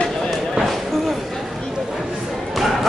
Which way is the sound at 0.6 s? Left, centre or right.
Centre.